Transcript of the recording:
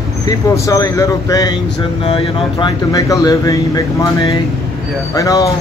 People selling little things and, you know, trying to make a living, make money. Yeah. I know.